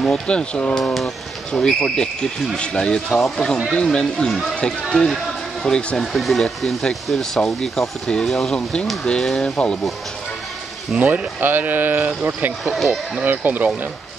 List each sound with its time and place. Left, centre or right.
0.1 s speech: centre
11.0 s speech: right
12.7 s speech: centre
13.2 s speech: right